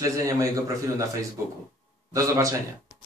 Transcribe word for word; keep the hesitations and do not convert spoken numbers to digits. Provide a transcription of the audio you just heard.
Śledzenia mojego profilu na Facebooku. Do zobaczenia.